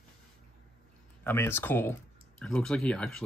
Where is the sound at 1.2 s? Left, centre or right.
Centre.